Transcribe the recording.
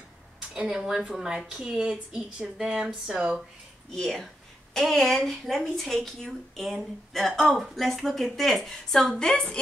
And then one for my kids, each of them. So yeah. And let me take you in the, oh, let's look at this. So this